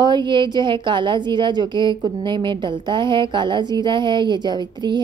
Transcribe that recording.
और ये जो है काला ज़ीरा जो कि कुन्ने में डलता है, काला ज़ीरा है, ये जावित्री।